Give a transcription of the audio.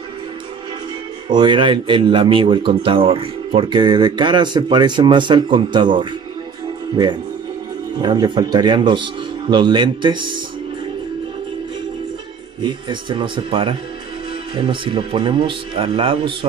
O era el amigo, el contador. Porque de cara se parece más al contador. Vean. Ya le faltarían los lentes. Y este no se para. Bueno, si lo ponemos al lado.